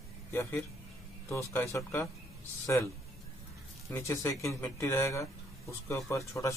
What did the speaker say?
या फिर 2 sky shot का सेल। नीचे से 1 इंच मिट्टी रहेगा, उसके ऊपर छोटा।